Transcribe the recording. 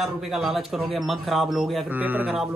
रुपए का लालच करोगे, मग खराब लोगे या फिर पेपर खराब।